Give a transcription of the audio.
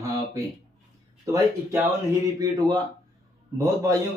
यहाँ पे। तो भाई 51 ही रिपीट हुआ। बहुत भाइयों।